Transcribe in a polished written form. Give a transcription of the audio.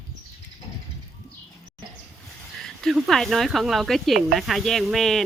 ดูฝ่ายน้อยของเราก็เก่งนะคะ แย่งแม่